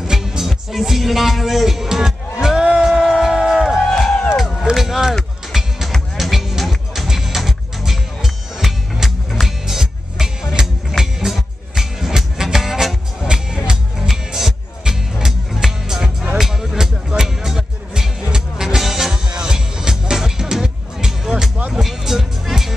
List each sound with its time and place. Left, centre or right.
0.0 s music: centre
0.5 s speech: centre
2.6 s music: right
3.1 s a sound: centre
3.8 s music: centre
4.7 s a sound: centre
5.5 s music: centre
13.3 s music: centre
19.2 s music: centre